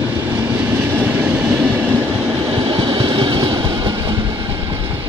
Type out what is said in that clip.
(no speech)